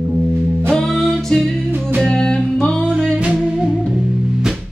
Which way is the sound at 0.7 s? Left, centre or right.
Centre.